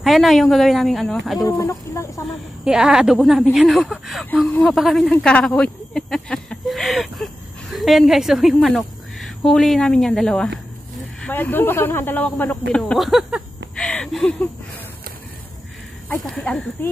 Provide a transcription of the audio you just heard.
Ayan na yung gagawin namin ano, adobo. Manok lang isama. I-adobo namin yan, oh. Manguha pa kami ng kahoy. Ayan guys, oh, yung manok. Huli namin yan dalawa. Bayad doon pa sa unahan, dalawang manok din oh. Ay, kasi ang tuti.